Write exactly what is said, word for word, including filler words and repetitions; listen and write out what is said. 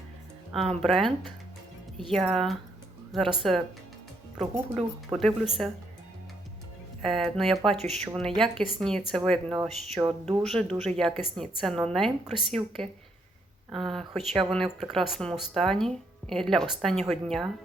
А бренд я зараз е, прогуглю, подивлюся. Е, Ну, я бачу, що вони якісні, це видно, що дуже-дуже якісні. Це no name кросівки, хоча вони в прекрасному стані для останнього дня.